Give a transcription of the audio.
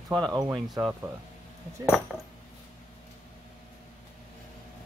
That's why the O-rings off. That's it.